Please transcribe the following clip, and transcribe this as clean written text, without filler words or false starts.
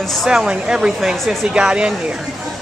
Selling everything since he got in here.